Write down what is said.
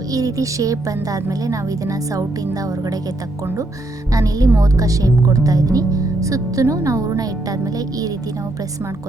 ಈ ರೀತಿ ಶೇಪ್ ಬಂದಾದಮೇಲೆ ನಾವು ಇದನ್ನು ಸೌಟಿಂದ ಹೊರಗಡೆಗೆ ತಕ್ಕೊಂಡು ನಾನಿಲ್ಲಿ ಮೋದಕ ಶೇಪ್ ಕೊಡ್ತಾಯಿದ್ದೀನಿ. ಸುತ್ತಲೂ ನಾವು ಹೂರಣ ಇಟ್ಟಾದಮೇಲೆ ಈ ರೀತಿ ನಾವು ಪ್ರೆಸ್ ಮಾಡ್ಕೊ.